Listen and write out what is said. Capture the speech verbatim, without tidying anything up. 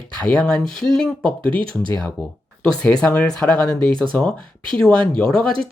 다양한 힐링법들이 존재하고 또 세상을 살아가는 데 있어서 필요한 여러 가지.